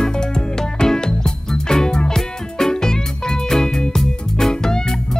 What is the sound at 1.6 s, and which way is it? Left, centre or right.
Music, centre.